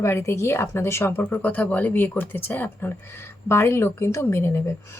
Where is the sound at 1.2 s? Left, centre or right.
Left.